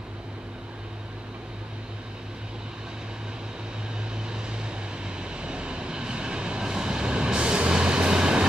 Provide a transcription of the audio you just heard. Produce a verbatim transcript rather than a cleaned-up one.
(no speech)